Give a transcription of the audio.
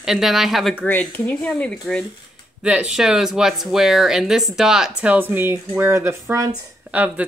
And then I have a grid. Can you hand me the grid? That shows what's where, and this dot tells me where the front of the